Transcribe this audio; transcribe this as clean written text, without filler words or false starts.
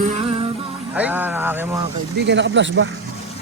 Ay, ang aking mga kaibigan, naka-flash ba?